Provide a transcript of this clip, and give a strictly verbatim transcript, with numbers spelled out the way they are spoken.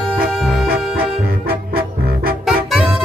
(no speech)